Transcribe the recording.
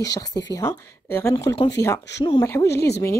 الشخصي فيها. غنقول لكم فيها شنو هما الحوايج اللي زوينين.